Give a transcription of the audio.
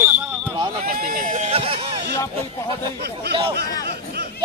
Hilap deui, poho deui.